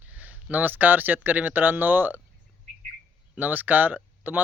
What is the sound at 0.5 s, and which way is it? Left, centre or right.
Speech, right.